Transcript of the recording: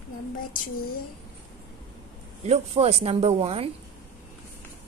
Number 3. Look first, number 1.